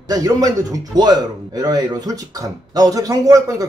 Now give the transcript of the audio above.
난 이런 마인드 좋아요, 여러분. 에라의 이런 솔직한, 나 어차피 성공할 거니까.